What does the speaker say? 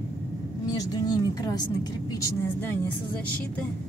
Между ними красно-кирпичное здание со защитой.